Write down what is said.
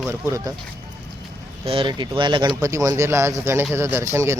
भरपूर होतं. तर टिटवाळ्याला गणपती मंदिरला आज गणेशाचं दर्शन घेत.